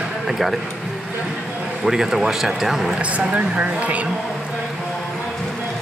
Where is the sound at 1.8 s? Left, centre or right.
Centre.